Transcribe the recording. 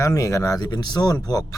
วนี่ก็น่าสิเป็นโซนพวก